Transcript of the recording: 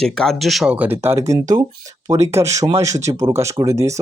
যে কার্য সহকারী, তার কিন্তু পরীক্ষার সময়সূচি প্রকাশ করে দিয়েছে।